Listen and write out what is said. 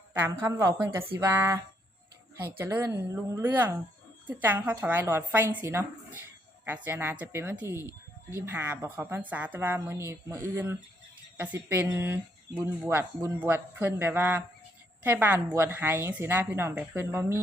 ตามคำเว้าเพิ่นก็สิว่า ให้เจริญรุ่งเรือง คือจั่งเฮาถวายหลอดไฟจั่งซี้เนาะ ก็จะน่าจะเป็นวันที่ 25 บ่เข้าพรรษา แต่ว่ามื้อนี้มื้ออื่นก็สิเป็นบุญบวช บุญบวชเพิ่นแบบว่าไทบ้านบวชให้จั่งซี้นะพี่น้อง แบบเพิ่นบ่มี